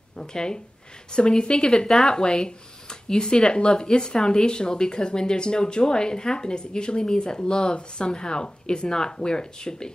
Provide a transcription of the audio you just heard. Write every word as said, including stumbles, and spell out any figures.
Okay? So when you think of it that way, you see that love is foundational, because when there's no joy and happiness, it usually means that love somehow is not where it should be.